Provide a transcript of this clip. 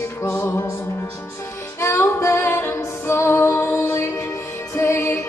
Gone. Now that I'm slowly taking.